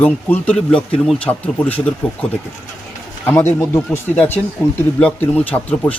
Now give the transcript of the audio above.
এবং কুলতলি ব্লক তৃণমূল ছাত্র পরিষদের পক্ষ থেকে আমাদের মধ্যে উপস্থিত আছেন কুলতলি ব্লক তৃণমূল ছাত্র পরিষদ।